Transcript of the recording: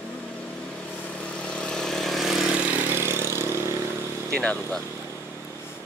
Tinalo ka.